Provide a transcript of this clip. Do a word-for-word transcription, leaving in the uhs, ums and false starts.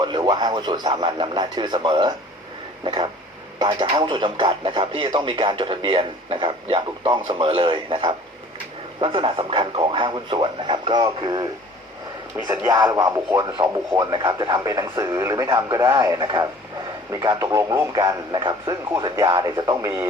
หรือว่าห้างหุ้นส่วนสามัญนำหน้าชื่อเสมอ นะครับต่างจากห้างหุ้นส่วนจำกัดนะครับ ที่จะต้องมีการจดทะเบียนนะครับอย่างถูกต้องเสมอเลยนะครับ ลักษณะสำคัญของห้างหุ้นส่วนนะครับก็คือ มีสัญญาระหว่างบุคคลสองบุคคลนะครับ จะทำเป็นหนังสือหรือไม่ทำก็ได้นะครับ มีการตกลงร่วมกันนะครับ ซึ่งคู่สัญญาเนี่ยจะต้องมี